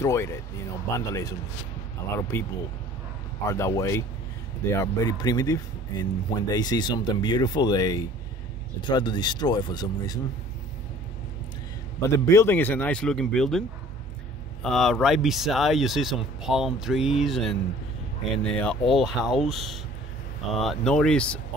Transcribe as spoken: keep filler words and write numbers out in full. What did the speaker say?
Destroyed it, you know, vandalism. A lot of people are that way. They are very primitive, and when they see something beautiful, they, they try to destroy it for some reason. But the building is a nice looking building. Uh, right beside you see some palm trees and and an old house. Uh, notice.